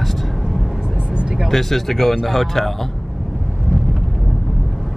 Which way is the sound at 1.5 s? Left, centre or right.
Centre.